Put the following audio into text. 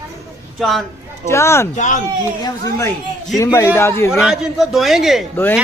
चांद। चांद। चांद जीत गए वसीम भाई। वसीम भाई आज जीत गए। और आज इनको धोएंगे। धोएंगे।